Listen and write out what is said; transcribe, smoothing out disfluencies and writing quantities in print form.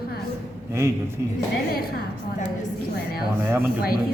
ค่ะ เฮ้ยเดี๋ยวสิ หยุดได้เลยค่ะ พอแล้วสวยแล้ว พอแล้วมันหยุดมือ สวยที่